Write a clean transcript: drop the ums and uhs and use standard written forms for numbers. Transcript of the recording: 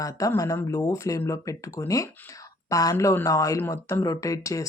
తర్వాత మనం లో ఫ్లేమ్లో పెట్టుకొని ప్యాన్లో ఉన్న ఆయిల్ మొత్తం రొటేట్.